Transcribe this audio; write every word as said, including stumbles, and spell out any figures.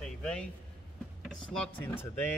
T V, slots into there.